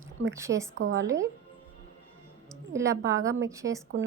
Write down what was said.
Mix చేసుకోవాలి. ఇలా బాగా మిక్స్ చేసుకున్న.